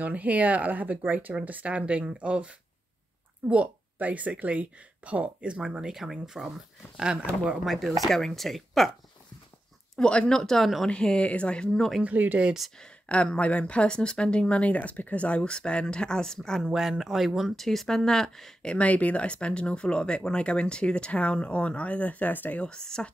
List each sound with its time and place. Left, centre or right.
0.0 s a woman's voice: right
5.8 s speech: centre
7.6 s speech: centre
9.9 s speech: left
10.3 s speech: centre
10.9 s speech: left
12.0 s speech: right
13.1 s speech: left; by 16.6 s centre
16.6 s speech: centre
17.6 s speech: centre
18.6 s speech: left
18.9 s speech: left
22.8 s speech: centre